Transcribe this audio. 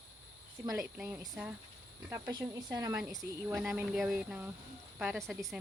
Kasi maliit lang yung isa. Tapos yung isa naman is iiwan namin gawin ng para sa December.